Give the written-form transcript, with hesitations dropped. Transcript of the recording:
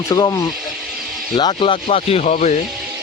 কমসে কম লাখ লাখ পাখি হবে।